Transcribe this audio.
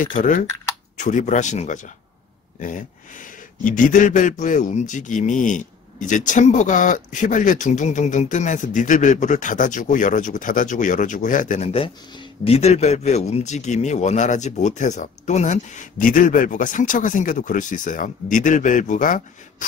를 조립을 하시는 거죠. 예. 이 needle valve의 움직임이 이제 chamber가 휘발유에 둥둥둥둥 뜨면서 needle valve를 닫아주고 열어주고 닫아주고 열어주고 해야 되는데, needle valve의 움직임이 원활하지 못해서 또는 needle valve가 상처가 생겨도 그럴 수 있어요. Needle valve가